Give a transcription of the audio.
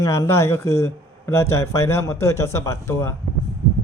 งานได้ก็คือเวลาจ่ายไฟแล้วมอเตอร์จะสะบัดตัว